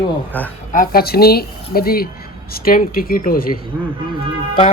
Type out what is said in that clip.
આ કચ્છની બધી સ્ટેમ્પ ટિકિટો છે.